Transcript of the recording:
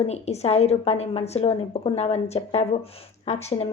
ఈ సాయి రూపాన్ని మనసులో నింపుకున్నావని చెప్పావు. ఆ క్షణమే.